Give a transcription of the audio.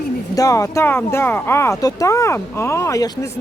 Да, там, да. А, то там. А, я ж не знаю.